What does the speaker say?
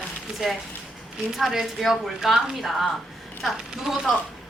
이제 인사를 드려볼까 합니다. 자, 누구부터?